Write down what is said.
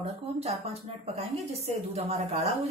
Powder को हम 4-5 minute पकाएंगे, जिससे दूध हमारा गाढ़ा हो।